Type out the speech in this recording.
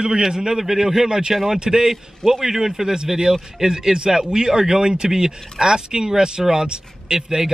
Guys, another video here on my channel, and today what we're doing for this video is that we are going to be asking restaurants if they